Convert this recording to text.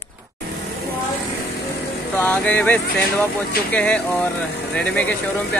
तो आ गए भाई सेंधवा पहुंच चुके हैं और रेडमी के शोरूम पे।